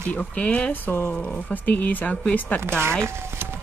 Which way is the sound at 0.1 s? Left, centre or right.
Left.